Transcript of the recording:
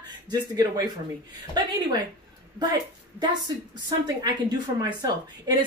Just to get away from me. But anyway, but that's something I can do for myself. And it's